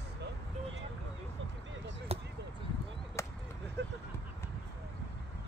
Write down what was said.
No one tackled him. He was fucking.